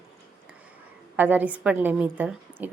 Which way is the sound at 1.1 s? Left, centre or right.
Centre.